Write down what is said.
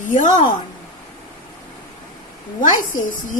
Yawn. Y says.